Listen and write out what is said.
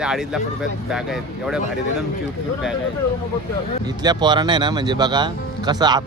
2.5 लाख रुपयात बॅग आहेत, एवढ्या भारी, एकदम cute cute bag आहेत. इथल्या पोरांना आहे ना, म्हणजे बघा कसं.